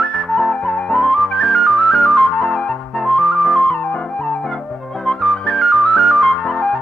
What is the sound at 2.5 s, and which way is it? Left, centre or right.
Music, centre.